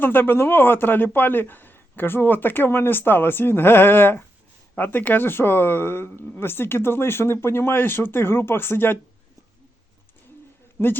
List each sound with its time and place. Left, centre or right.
0.0 s speech: left